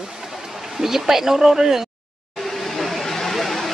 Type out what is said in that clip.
យីប៉ែនោះររឿង។